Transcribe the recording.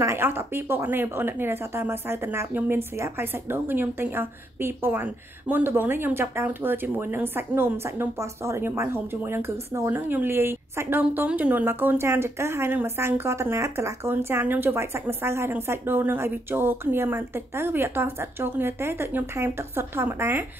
ណាយអស់តែ2000ទេបងប្អូនអ្នកគ្នាដោយសារតែម្សៅដំណើបខ្ញុំមានស្រាប់ហើយសាច់ដូងគឺខ្ញុំទិញអស់2000។ មុនដំបូងនេះខ្ញុំចាប់ដើមធ្វើជាមួយនឹងសាច់នំពណ៌សដែលខ្ញុំបានរុំជាមួយនឹងគ្រឿងស្នូលហ្នឹងខ្ញុំលាយសាច់ដូងទុំចំនួនមួយកូនចានចង្កឹះហើយនិងម្សៅអង្ករដំណើបកន្លះកូនចានខ្ញុំច្របាច់សាច់ម្សៅហើយនិងសាច់ដូងនឹងឲ្យវាចូលគ្នាបន្តិចទៅវាអត់ទាន់ស្អិតចូលគ្នាទេទើបខ្ញុំថែមទឹកសុទ្ធធម្មតា។